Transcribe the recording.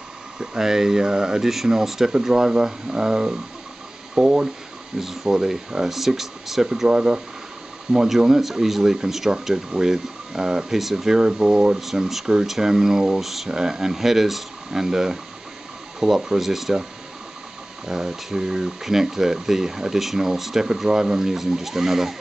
A additional stepper driver board. This is for the sixth stepper driver module, and it's easily constructed with a piece of Veroboard, some screw terminals and headers, and a pull-up resistor to connect the additional stepper driver. I'm using just another